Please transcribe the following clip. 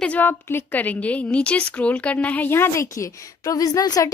पे जब आप क्लिक करेंगे, नीचे स्क्रॉल करना है, यहाँ देखिए प्रोविजनल।